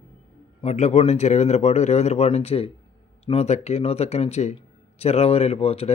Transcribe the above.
వడ్లపూడి నుంచి రవీంద్రపాడు, రవీంద్రపాడు నుంచి నూతక్కి, నూతక్కి నుంచి చిర్రావూరు వెళ్ళిపోవచ్చు.